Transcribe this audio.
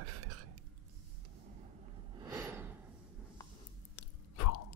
Préféré. Vendre.